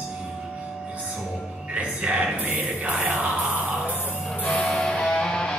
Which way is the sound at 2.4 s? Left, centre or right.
Right.